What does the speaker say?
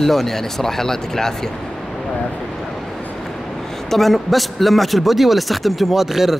اللون يعني صراحة الله يعطيك العافية. الله يعافيك. طبعا بس لمعتوا ال body ولا استخدمتوا مواد غير؟